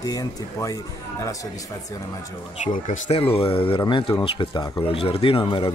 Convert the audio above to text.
Contenti, poi è la soddisfazione maggiore. Su al castello è veramente uno spettacolo, il giardino è meraviglioso.